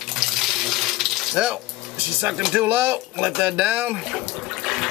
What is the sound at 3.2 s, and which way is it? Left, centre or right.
Speech, centre.